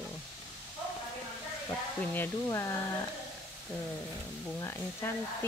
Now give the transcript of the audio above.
Pot queennya 2. Tuh, bunganya cantik.